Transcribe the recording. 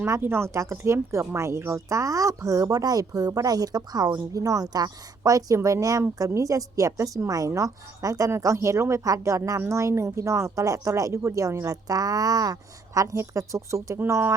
มาพี่น้องจ้ากระเทียมเกือบไหม้อีกแล้วจ้า เผลอบ่ได้ เผลอบ่ได้ เฮ็ดกับข้าวนี่พี่น้องจ้า ปล่อยถิ่มไว้แหน่ก็มีแต่เสียบแต่สิไหม้เนาะ หลังจากนั้นก็เอาเห็ดลงไปผัด หยอดน้ำหน่อยหนึ่งพี่น้อง ตอแหละตอแหละอยู่ผู้เดียวนี่ล่ะจ้า ผัดเห็ดก็สุกๆ จักหน่อ